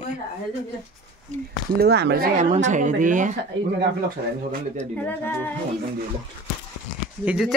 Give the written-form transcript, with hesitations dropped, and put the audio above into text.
लु हाम्रो चाहिँ यहाँ मुन्छ हेरिदिए। हिजो।